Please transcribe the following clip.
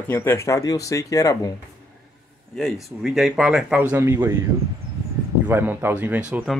Tinha testado e eu sei que era bom. E é isso, o vídeo aí para alertar os amigos aí, viu? Que vai montar os inversor também.